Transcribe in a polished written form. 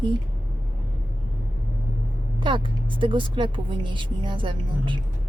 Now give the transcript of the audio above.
Tak, z tego sklepu wynieśli na zewnątrz.